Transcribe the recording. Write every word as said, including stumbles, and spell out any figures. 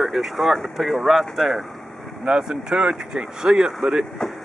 It's starting to peel right there. Nothing to it, you can't see it, but it.